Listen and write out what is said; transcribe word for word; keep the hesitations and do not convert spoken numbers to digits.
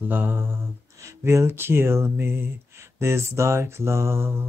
Love will kill me, this dark love.